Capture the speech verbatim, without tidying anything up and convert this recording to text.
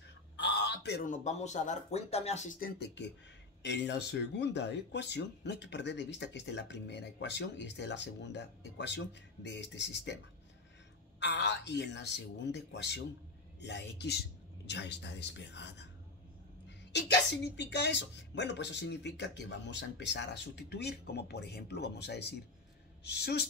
Ah, pero nos vamos a dar cuenta, mi asistente, que en la segunda ecuación, no hay que perder de vista que esta es la primera ecuación y esta es la segunda ecuación de este sistema. Ah, y en la segunda ecuación, la X ya está despejada. ¿Y qué significa eso? Bueno, pues eso significa que vamos a empezar a sustituir, como por ejemplo vamos a decir, sustituir.